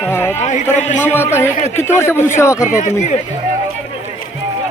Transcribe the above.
तर मामा, आता हे किती वर्षापासून सेवा करता तुम्ही?